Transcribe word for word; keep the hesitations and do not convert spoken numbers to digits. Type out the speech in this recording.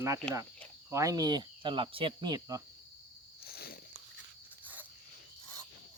นะพี่น้องขอให้มีสำหรับเช็ดมีดเนาะ